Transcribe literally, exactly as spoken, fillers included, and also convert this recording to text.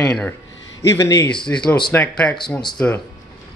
Even these, these little snack packs, once the